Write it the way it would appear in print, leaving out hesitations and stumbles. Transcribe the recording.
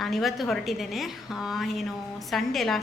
ನಾನಿವತ್ತು ಹೊರಟಿದ್ದೇನೆ. ಏನು ಸಂಡೇ.